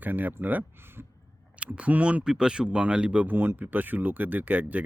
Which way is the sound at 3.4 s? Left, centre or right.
Right.